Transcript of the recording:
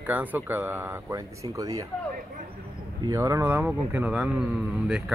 Descanso cada 45 días. Y ahora nos damos con que nos dan un descanso.